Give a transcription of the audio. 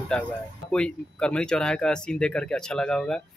टूटा हुआ है। आपको करमई चौराहे का सीन देख करके अच्छा लगा होगा।